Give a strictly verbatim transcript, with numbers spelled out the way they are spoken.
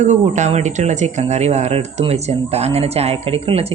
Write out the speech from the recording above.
കൂട്ടാൻ വേണ്ടിയിട്ടുള്ള ചിക്കൻ കറി വേറെ എടുത്തും വെച്ചിട്ടുണ്ട്. അങ്ങനെ ചായക്കടിക്കുള്ള.